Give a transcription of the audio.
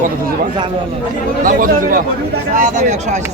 কত দিবা? দাম কত দিবা? 180।